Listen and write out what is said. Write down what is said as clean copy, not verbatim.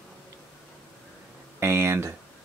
And